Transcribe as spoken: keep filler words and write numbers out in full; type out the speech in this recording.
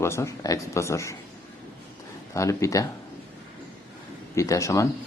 বছর? এক্স বছর। তাহলে পিতা পিতা সমান।